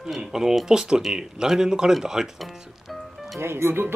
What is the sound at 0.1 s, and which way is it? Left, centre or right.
Speech, centre.